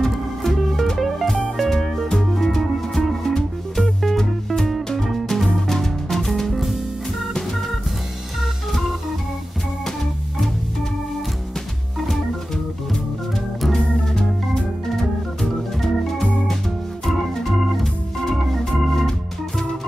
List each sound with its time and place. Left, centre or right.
0.0 s music: centre
5.3 s music: centre
13.7 s organ: left
15.0 s organ: centre